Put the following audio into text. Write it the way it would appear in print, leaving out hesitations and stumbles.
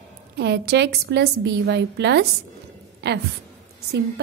H x plus b y plus f। Simple।